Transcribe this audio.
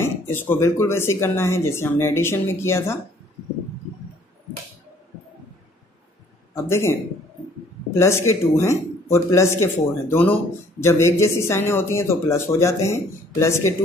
इसको बिल्कुल वैसे ही करना है जैसे हमने एडिशन में किया था। अब देखें प्लस के 2 हैं और प्लस के 4 हैं, दोनों जब एक जैसी साइनें होती हैं तो प्लस हो जाते हैं। प्लस के 2।